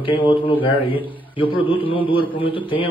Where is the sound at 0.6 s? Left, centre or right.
Centre.